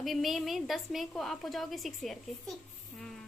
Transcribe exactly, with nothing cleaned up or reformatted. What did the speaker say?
अभी मई में दस मई को आप हो जाओगे सिक्स ईयर के। हाँ।